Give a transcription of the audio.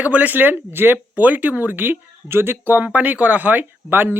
বলেছিলেন যে পোলট্রি মুরগি যদি কোম্পানি করা হয় বা।